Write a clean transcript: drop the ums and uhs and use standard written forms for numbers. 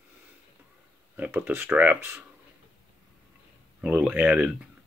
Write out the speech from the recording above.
I put the straps, a little added